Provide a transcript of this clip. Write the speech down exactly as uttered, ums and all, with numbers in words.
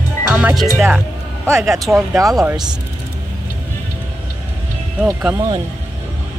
How much is that? Oh, I got twelve dollars. Oh, come on.